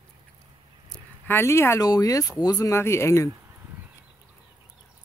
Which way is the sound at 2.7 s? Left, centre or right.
Left.